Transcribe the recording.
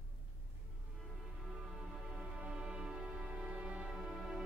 (no speech)